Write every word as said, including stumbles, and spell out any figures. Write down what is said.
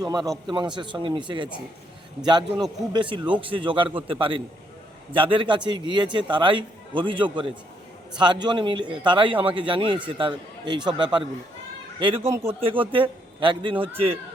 আমার রক্ত মাংসের সঙ্গে মিশে গেছে, যার জন্য খুব বেশি লোক সে জোগাড় করতে পারেনি। যাদের কাছেই গিয়েছে তারাই অভিযোগ করেছে, সাতজন মিলে তারাই আমাকে জানিয়েছে তার এই সব ব্যাপারগুলো। এরকম করতে করতে একদিন হচ্ছে।